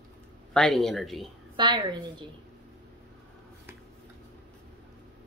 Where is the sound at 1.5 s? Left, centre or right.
Centre.